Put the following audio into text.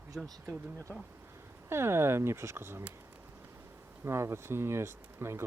Wziąć ci tę dymieta? Nie, nie przeszkadza mi. Nawet nie jest najgorsze.